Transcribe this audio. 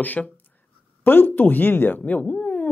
Panturrilha, meu,